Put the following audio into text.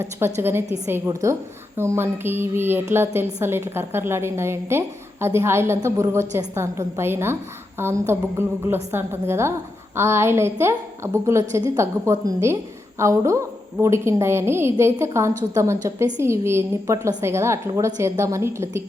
పచ్చి పచ్చిగానే తీసేయకూడదు. మనకి ఇవి ఎట్లా తెలుసాలి, ఇట్లా కరకరలాడినాయంటే అది ఆయిల్ అంతా బురుగు వచ్చేస్తూ ఉంటుంది పైన, అంత బుగ్గులు బుగ్గులు వస్తూ ఉంటుంది కదా. ఆ ఆయిల్ అయితే ఆ బుగ్గులు వచ్చేది తగ్గిపోతుంది, ఆవిడు ఉడికిండాయని. ఇదైతే కాన్ చూద్దామని చెప్పేసి ఇవి నిప్పట్లు వస్తాయి కదా, అట్లా కూడా చేద్దామని ఇట్లా.